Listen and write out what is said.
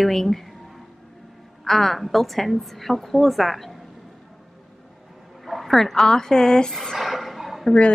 Doing built-ins. How cool is that? For an office. Really,